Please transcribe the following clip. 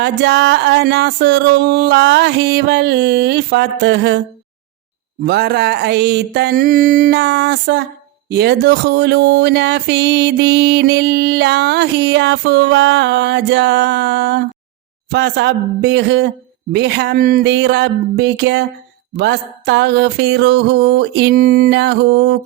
ജാഅ നസ്റുല്ലാഹി വൽ ഫത്ഹ് വറഅയ്തന്നാസ യദ്ഖുലൂന ഫീ ദീനില്ലാഹി അഫ്വാജാ ഫസബ്ബിഹ് ബിഹംദി റബ്ബിക വസ്തഗ്ഫിർഹു ഇന്നഹു.